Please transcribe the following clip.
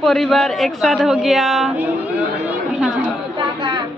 परिवार एक साथ हो गया।